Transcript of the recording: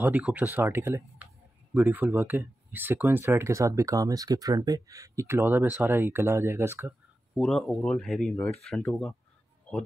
बहुत ही खूबसूरत सा आर्टिकल है, ब्यूटीफुल वर्क है। सीक्वेंस थ्रेड के साथ भी काम है इसके फ्रंट पे। ये क्लॉजा पे सारा ये गला आ जाएगा इसका, पूरा overall heavy embroidered front होगा। बहुत।